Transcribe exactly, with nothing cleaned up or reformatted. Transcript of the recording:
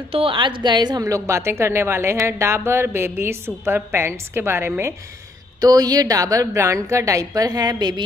तो आज गाइज हम लोग बातें करने वाले हैं डाबर baby super pants के बारे में। तो ये डाबर ब्रांड का डायपर है, बेबी।